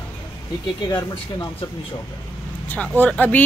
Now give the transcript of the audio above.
ये के गारमेंट्स के नाम से अपनी शॉप है। अच्छा, और अभी।